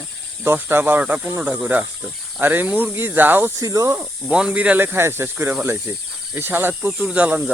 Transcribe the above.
10টা 12টা 15টা করে আসতো। আর এই মুরগি যাও ছিল বন বিড়ালে খায় শেষ করে ফেলাইছে। এই শালা প্রচুর জ্বালান।